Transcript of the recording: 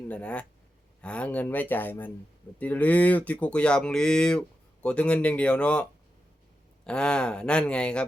นะ หาเงินไว้จ่ายมันติเร็วติดคุกก็ยามึงเร็วกดแต่เงินอย่างเดียวเนาะ นั่นไงครับ